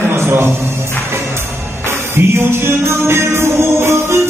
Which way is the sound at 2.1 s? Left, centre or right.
Right.